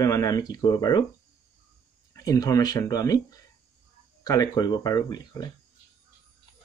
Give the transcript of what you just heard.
মানে আমি কি কৰিব পাৰোঁ, ইনফৰ্মেশ্যনটো আমি কালেক্ট কৰিব পাৰোঁ বুলি ক'লে।